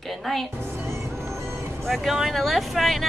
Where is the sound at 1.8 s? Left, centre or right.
Centre.